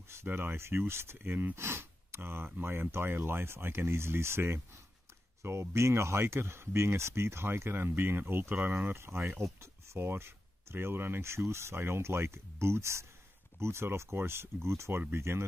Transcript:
That I've used in my entire life, I can easily say. So being a hiker, being a speed hiker and being an ultra runner, I opt for trail running shoes. I don't like boots. Boots are of course good for beginners.